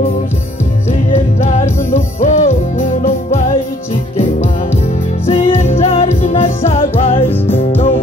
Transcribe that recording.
Se entrares no fogo, não vai te queimar. Se entrares nas águas, não.